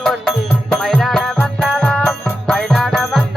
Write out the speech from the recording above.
ஒருத்தி மயிலாட வந்தாளாம், மயிலாட.